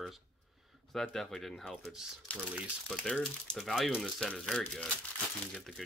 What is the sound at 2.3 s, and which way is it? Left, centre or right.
Speech, left.